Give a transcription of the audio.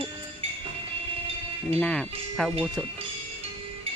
นี่หน้าพระอุโบสถ